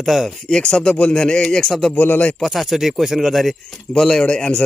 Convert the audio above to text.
त एक शब्द बोल्ने थिएन, एक शब्द बोल्नलाई 50 चोटि क्वेसन गर्दाखेरि बल्ल एउटा एन्सर।